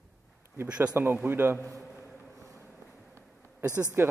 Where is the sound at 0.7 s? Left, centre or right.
Centre.